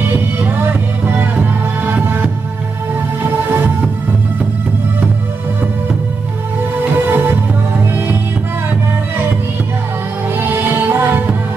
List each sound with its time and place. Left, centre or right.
0.1 s music: right
3.5 s music: right
6.9 s music: right
10.5 s music: right